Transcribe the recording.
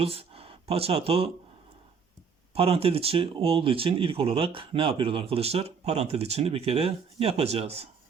Paçato parantez içi olduğu için ilk olarak ne yapıyoruz arkadaşlar? Parantez içini bir kere yapacağız.